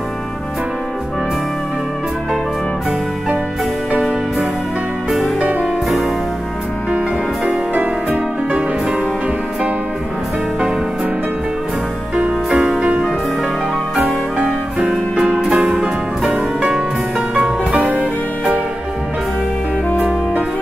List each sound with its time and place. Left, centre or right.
5.6 s music: centre
7.7 s music: right
14.0 s music: centre